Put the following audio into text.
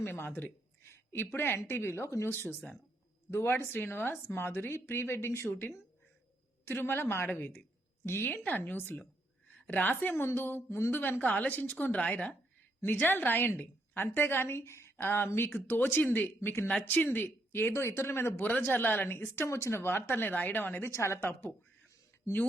మీ మాధురి. ఇప్పుడే ఎన్టీవీలో ఒక న్యూస్ చూశాను. Duvvada Srinivas Madhuri pre wedding shooting Tirumala Madaveedhi. ఏంటి ఆ న్యూస్లో? రాసే ముందు ముందు వెనక ఆలోచించుకొని రాయరా? నిజాలు రాయండి. అంతేగాని మీకు తోచింది, మీకు నచ్చింది ఏదో ఇతరుల మీద బురద జల్లాలని ఇష్టం వచ్చిన వార్తల్ని రాయడం అనేది చాలా తప్పు.